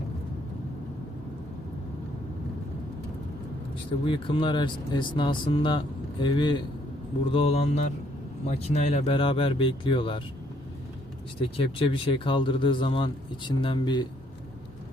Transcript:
İşte bu yıkımlar esnasında evi burada olanlar makineyle beraber bekliyorlar. İşte kepçe bir şey kaldırdığı zaman içinden bir